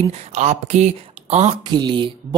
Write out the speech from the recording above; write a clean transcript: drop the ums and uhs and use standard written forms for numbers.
आपके आंख के लिए।